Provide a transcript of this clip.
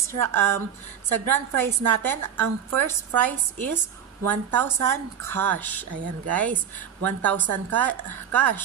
Sa grand prize natin, ang first prize is 1,000 cash. Ayan guys, 1,000 cash.